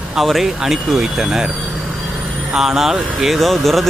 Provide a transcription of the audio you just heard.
அவரை அனுப்பி வைத்தனர். ஆனால் ஏதோ.